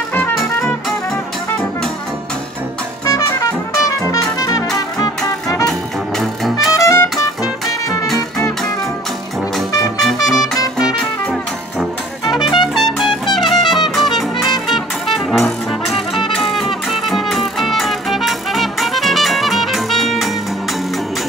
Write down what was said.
(no speech)